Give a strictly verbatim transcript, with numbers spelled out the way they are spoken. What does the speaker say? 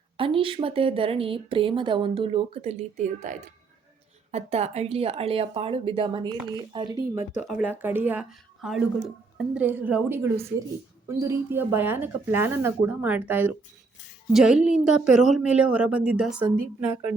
ಅನೀಶ್ ಮತ್ತು ಧರಣಿ ಪ್ರೇಮದ ಒಂದು ಲೋಕದಲ್ಲಿ ತೇಲ್ತಾ ಇದ್ರು. ಅತ್ತ ಹಳ್ಳಿಯ ಹಳೆಯ ಪಾಳು ಬಿದ್ದ ಮನೆಯಲ್ಲಿ ಹರಿಣಿ ಮತ್ತು ಅವಳ ಕಡೆಯ ಆಳುಗಳು ಅಂದರೆ ರೌಡಿಗಳು ಸೇರಿ ಒಂದು ರೀತಿಯ ಭಯಾನಕ ಪ್ಲ್ಯಾನನ್ನು ಕೂಡ ಮಾಡ್ತಾಯಿದ್ರು. ಜೈಲಿನಿಂದ ಪೆರೋಲ್ ಮೇಲೆ ಹೊರಬಂದಿದ್ದ ಸಂದೀಪ್ನ ಕಣ್ಣು.